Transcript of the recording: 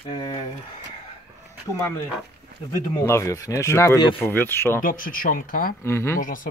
Tu mamy wydmuch. Nawiew, nie? Ciepłego powietrza. Do przedsionka. Można sobie.